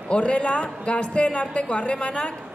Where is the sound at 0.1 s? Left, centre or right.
Left.